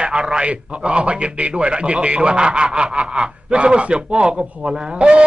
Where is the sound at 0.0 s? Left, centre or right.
Right.